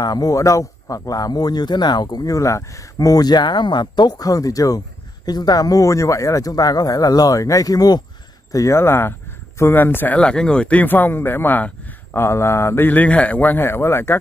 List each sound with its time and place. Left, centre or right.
0.0 s a man's voice: left
8.5 s speech: left
8.7 s a man's voice: left
10.1 s speech: centre
12.2 s a man's voice: left